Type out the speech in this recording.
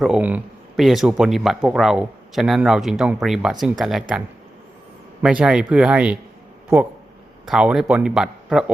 พระองค์พระเยซูปฏิบัติพวกเราฉะนั้นเราจึงต้องปฏิบัติซึ่งกันและกัน ไม่ใช่เพื่อให้พวกเขาได้ปฏิบัติพระ